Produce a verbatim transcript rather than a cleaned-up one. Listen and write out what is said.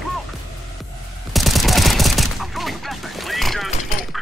Laying down smoke.